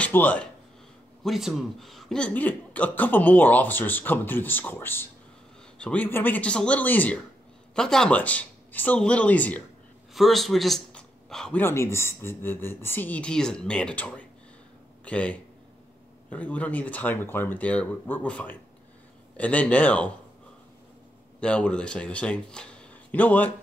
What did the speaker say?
Blood. We need a couple more officers coming through this course. So we gotta make it just a little easier. Not that much. Just a little easier. First, we don't need this. The CET isn't mandatory. Okay? We don't need the time requirement there. We're fine. And then now what are they saying? They're saying, you know what?